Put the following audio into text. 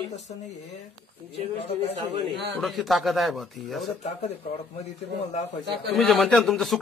तसं नाही. प्रोडक्टची ताकद आहे बा ती असं. एवढं ताकद आहे प्रॉडक्ट मध्ये, ते तुम्हाला दाखवायचं. तुम्ही जे म्हणता ना तुमचं.